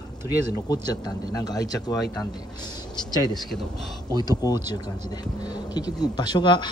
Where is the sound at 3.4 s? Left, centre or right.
Centre.